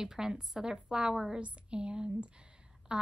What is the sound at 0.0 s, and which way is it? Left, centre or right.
A woman's voice, centre.